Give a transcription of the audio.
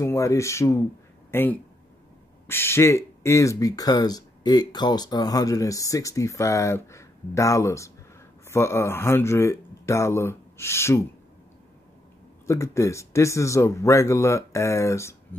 Why this shoe ain't shit is because it costs $165 for a $100 shoe. Look at this. This is a regular ass